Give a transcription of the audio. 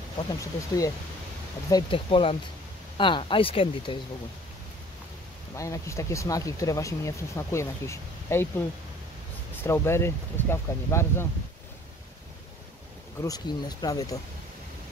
Potem przetestuję od VapeTech Poland. A, Ice Candy to jest w ogóle. Mają jakieś takie smaki, które właśnie mi nie smakują. Jakieś apple, strawberry, truskawka nie bardzo. Gruszki, inne sprawy to.